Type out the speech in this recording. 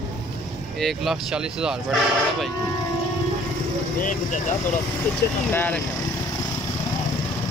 1,40,000 रुपये डिमांड है भाई। थोड़ा। पैर।